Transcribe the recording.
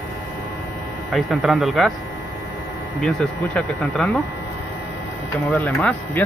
Ahí está entrando el gas. Bien se escucha que está entrando. Hay que moverle más. Bien.